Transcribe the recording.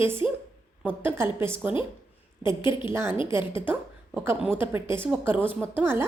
వేసి మొత్తం కలిపేసుకొని దగ్గరికి ఇలా అని గరిటెతో ఒక మూత పెట్టేసి ఒక్క రోజు మొత్తం అలా.